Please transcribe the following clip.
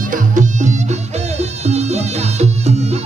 (no speech)